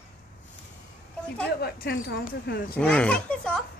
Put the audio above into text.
You did it like 10 times with her. Can I take this off?